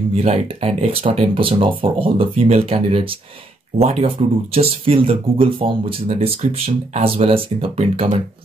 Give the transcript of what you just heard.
Me right, and extra 10% off for all the female candidates. What you have to do, just fill the Google form which is in the description as well as in the pinned comment.